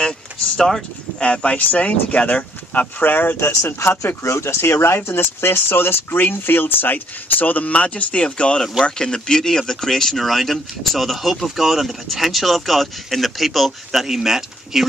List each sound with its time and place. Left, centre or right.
0.6 s speech: centre
1.2 s speech: left
4.0 s speech: left; by 14.9 s centre